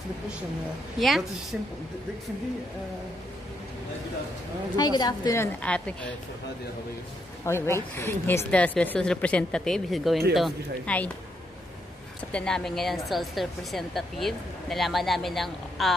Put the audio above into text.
Slippers en dat is simpel. Ik vind die. Hi, good afternoon, Ate. Oh, wait. He's the sales representative. He's going to... Hi. Usap na namin ngayon sales representative. Nalaman namin ng